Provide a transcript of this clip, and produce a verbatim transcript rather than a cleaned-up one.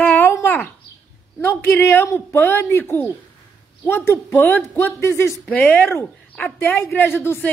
Calma! Não criamos pânico. Quanto pânico, quanto desespero. Até a igreja do Senhor.